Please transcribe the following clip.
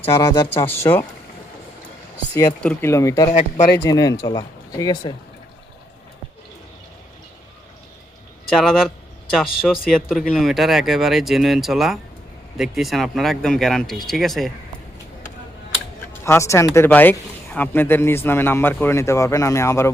4476 kilometre, একবারেই genuine চলা, ঠিক আছে। 4476 কিলোমিটার একেবারে জেনুইন চলা, দেখতেছেন আপনারা, একদম গ্যারান্টি, ঠিক আছে। ফার্স্ট হ্যান্ডের বাইক, আপনাদের নিজ নামে নাম্বার করে নিতে পারবেন। আমি আবারও।